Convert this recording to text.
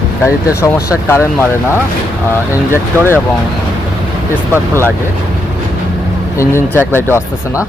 গাড়িতে সমস্যা, কারেন্ট মারে না, ইনজেক্টরে এবং স্পার্ক লাগে, ইঞ্জিন চেক লাইটও আসতেছে না।